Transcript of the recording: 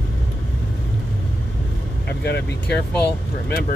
I've got to be careful. Remember,